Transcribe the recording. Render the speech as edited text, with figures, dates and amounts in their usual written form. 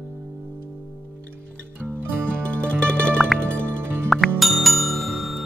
(no speech)